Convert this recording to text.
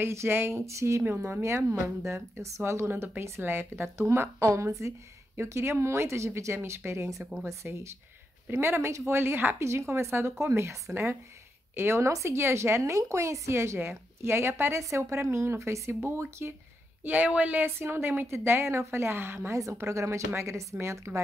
Oi, gente, meu nome é Amanda, eu sou aluna do Pense Leve da turma 11 e eu queria muito dividir a minha experiência com vocês. Primeiramente, vou ali rapidinho começar do começo, né? Eu não seguia a Gé, nem conhecia a Gé. E aí apareceu pra mim no Facebook, e aí eu olhei assim, não dei muita ideia, né? Eu falei, ah, mais um programa de emagrecimento que vai